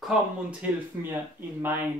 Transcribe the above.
Komm und hilf mir in mein.